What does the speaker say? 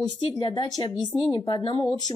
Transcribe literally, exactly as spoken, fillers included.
Пустить для дачи объяснений по одному общему.